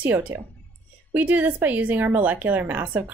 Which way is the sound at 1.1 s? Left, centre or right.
Right.